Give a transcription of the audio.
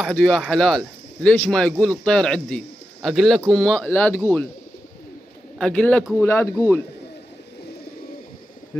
واحد ويا حلال، ليش ما يقول الطير عندي؟ أقول لكم ما لا تقول، أقول لك ولا تقول.